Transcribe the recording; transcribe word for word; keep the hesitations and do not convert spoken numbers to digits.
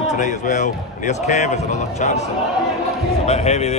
Tonight as well. And here's Kev, there's another chance. It's a bit heavy there.